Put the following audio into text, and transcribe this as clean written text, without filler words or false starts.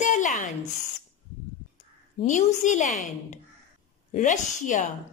Netherlands, New Zealand, Russia.